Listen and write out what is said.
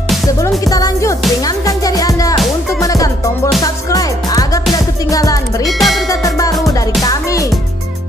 Sebelum kita lanjut, ringankan jari Anda untuk menekan tombol subscribe agar tidak ketinggalan berita-berita terbaru dari kami.